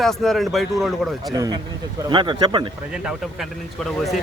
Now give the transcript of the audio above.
చేస్తున్నారండి బయట ఊరోళ్ళు కూడా వచ్చి. మాట్లాడు, చెప్పండి. Present out of country నుంచి కూడా వచ్చి.